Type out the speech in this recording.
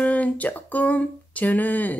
조금 저는.